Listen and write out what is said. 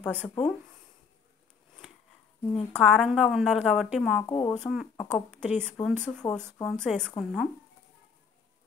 పసుపు. కారంగా ఉండాలి కాబట్టి మాకు కోసం ఒక 3 స్పూన్స్ 4 స్పూన్స్ వేసుకున్నాం.